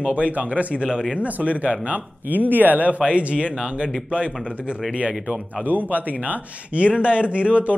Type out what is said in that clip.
Mobile Congress. இதில் அவர் என்ன சொல்லியிருக்காருன்னா, இந்தியாவில் 5Gயை நாங்கள் டிப்ளாய் பண்ணுறதுக்கு ரெடி ஆகிட்டோம். அதுவும் பார்த்தீங்கன்னா 2021.